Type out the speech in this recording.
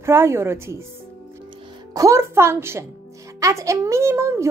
Priorities. Core function. At a minimum,